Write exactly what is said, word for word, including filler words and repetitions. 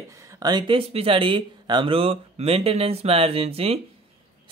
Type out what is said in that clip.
अनि त्यस पछाडि हाम्रो मेन्टेनेन्स मार्जिन चाहिँ।